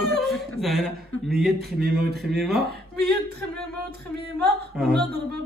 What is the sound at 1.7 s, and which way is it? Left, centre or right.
Speech, right.